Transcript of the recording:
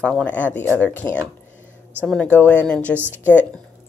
I want to add the other can. So I'm going to go in and just get